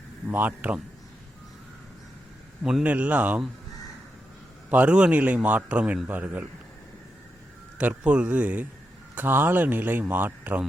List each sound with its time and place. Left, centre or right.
0.3 s a man's voice: right
2.8 s a man's voice: centre
4.7 s a man's voice: centre
7.8 s a man's voice: centre